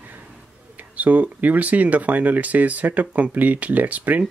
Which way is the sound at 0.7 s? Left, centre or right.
Right.